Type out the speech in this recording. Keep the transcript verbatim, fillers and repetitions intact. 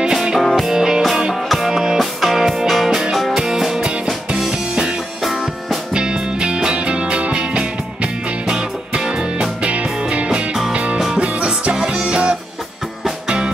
If it's chop me up.